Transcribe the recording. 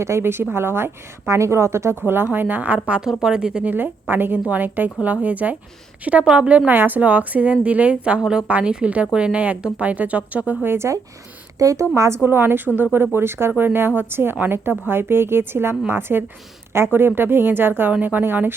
সেটাই বেশি ভালো হয়, পানিগুলো অতটা ঘোলা হয় না। আর পাথর পরে দিতে নিলে পানি কিন্তু অনেকটাই ঘোলা হয়ে যায়, সেটা প্রবলেম নাই। আসলে অক্সিজেন দিলেই তাহলেও পানি ফিল্টার করে নেয়, একদম পানিটা চকচকে হয়ে যায়। তাই তো মাছগুলো অনেক সুন্দর করে পরিষ্কার করে নেওয়া হচ্ছে। অনেকটা ভয় পেয়ে গিয়েছিলাম মাছের অ্যাকোয়ারিয়ামটা ভেঙে যাওয়ার কারণে, অনেক অনেক।